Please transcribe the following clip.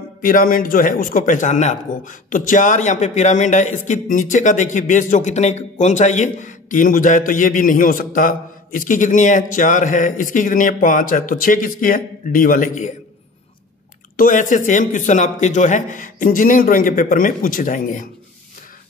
Pyramid जो है उसको पहचानना है आपको। तो 4 यहाँ पे पिरामिड है, इसकी नीचे का देखिए बेस जो कितने, कौन सा है ये 3 भुजा है, तो ये भी नहीं हो सकता। इसकी कितनी है, 4 है, इसकी कितनी है, 5 है, तो 6 किसकी है, डी वाले की है। तो ऐसे सेम क्वेश्चन आपके जो है इंजीनियरिंग ड्राइंग के पेपर में पूछे जाएंगे।